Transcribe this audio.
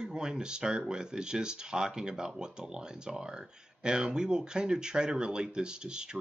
We're going to start with is just talking about what the lines are, and we will kind of try to relate this to